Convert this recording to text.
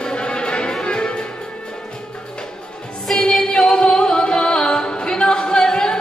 Senin yoluna günahlarım.